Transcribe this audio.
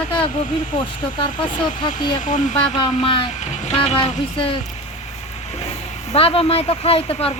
থাকা গভীর কষ্ট, তার পাশেও থাকি। এখন বাবা মা, বাবা হইছে, বাবা মায় তো খাইতে পারবো।